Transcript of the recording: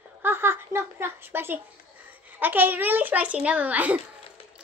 Ha ha, no, no, spicy. Okay, really spicy, never mind.